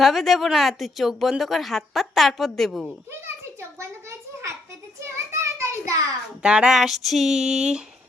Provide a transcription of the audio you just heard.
ভাবে দেবো না, তুই চোখ বন্ধ কর, হাত পাত, তারপর দেবো। ঠিক আছে, চোখ বন্ধ করেছি, হাত পেতেছি, এবার তাড়াতাড়ি দাও। দাঁড়া, আসছি।